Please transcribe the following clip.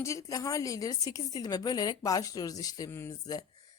Öncelikle halleyleri 8 dilime bölerek başlıyoruz işlemimize.